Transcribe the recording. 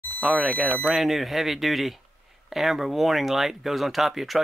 Alright, I got a brand new heavy duty amber warning light that goes on top of your truck.